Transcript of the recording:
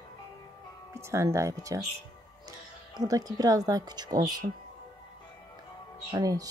Bir tane daha yapacağız. Buradaki biraz daha küçük olsun. Hani.